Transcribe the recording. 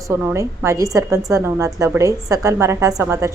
सोनवणे, माजी सरपंच नवनाथ लबडे, सकल मराठा समाजाचे.